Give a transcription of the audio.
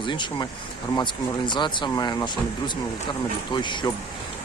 З іншими громадськими організаціями, нашими друзями, волонтерами для того, щоб